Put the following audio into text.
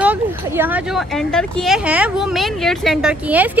लोग यहाँ जो एंटर किए हैं वो मेन गेट से एंटर किए हैं। इसके।